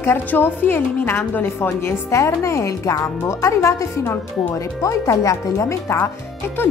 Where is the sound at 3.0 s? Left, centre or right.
Left.